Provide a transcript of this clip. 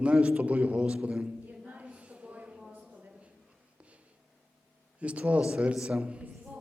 Єднаю з Тобою, Господи, Єднаю з Тобою, Господи, із Твого серця.